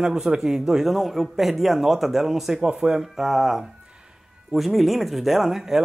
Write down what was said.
Na grossura aqui de 2 dedos, eu perdi a nota dela, não sei qual foi os milímetros dela, né? Ela